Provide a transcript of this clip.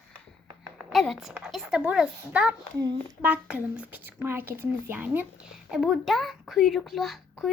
Evet, işte burası da bakkalımız, küçük marketimiz yani. Burada kuyruklu.